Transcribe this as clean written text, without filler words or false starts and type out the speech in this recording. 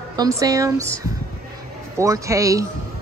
From Sam's. 4K.